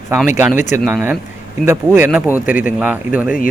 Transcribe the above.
சாமிக்கு அணிவிச்சிருந்தாங்க. இந்த பூ என்ன பூ தெரியுதுங்களா? இது வந்து